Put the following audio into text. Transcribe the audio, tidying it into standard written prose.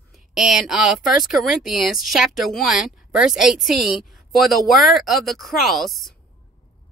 In 1 Corinthians chapter 1, verse 18, for the word of the cross.